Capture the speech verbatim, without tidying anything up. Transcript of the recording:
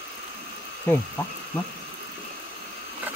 โอเคไปมา